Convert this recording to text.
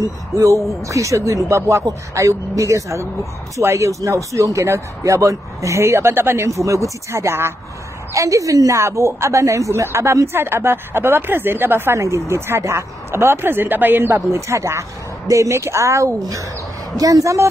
Uyokhishwe kwini ubaba wakho ayokunikeza, kuthiwa-ke na usuyongena, uyabona. Hey, abantu abanemvume yokuthi thada, and even nabo abanayo imvume abamthada, ababapresent abafana ngethada, ababapresent abayeni babo ngethada. They make, awu, ngiyanizama.